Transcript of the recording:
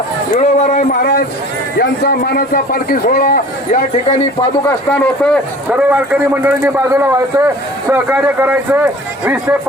निळोबाराय महाराज यांचा मानाचा पालखी सोहळा या ठिकाणी पादुका स्नान होतोय. सर्व वारकरी मंडळींनी बाजूला व्हायचंय, सहकार्य करायचंय. 20 ते